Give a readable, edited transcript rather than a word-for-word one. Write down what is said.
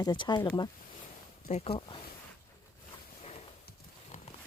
จะใช่หรอกมั้ง แต่ก็